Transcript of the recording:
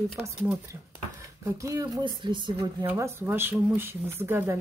И посмотрим, какие мысли сегодня о вас у вашего мужчины. Загадали.